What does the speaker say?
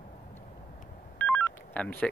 M6.